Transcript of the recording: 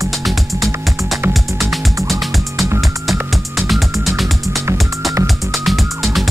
(no speech)